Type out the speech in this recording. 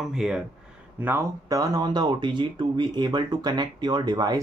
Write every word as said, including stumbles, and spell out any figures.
Here. Now turn on the O T G to be able to connect your device.